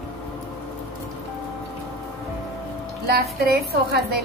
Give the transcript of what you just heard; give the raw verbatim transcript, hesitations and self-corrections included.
Las tres hojas de